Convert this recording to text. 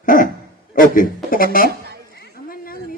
হ্যাঁ, ওকে। তোমার নাম? আমার নাম।